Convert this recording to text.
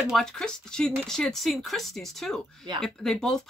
Watched Chris. She had seen Christie's too. Yeah. They both